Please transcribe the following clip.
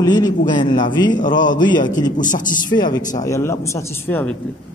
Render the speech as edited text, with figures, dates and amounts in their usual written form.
Li, li pou gagn enn lavi radiya, ki li pou satisfe avek sa, e Allah pou satisfe avek li.